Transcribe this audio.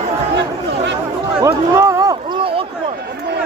الله أكبر.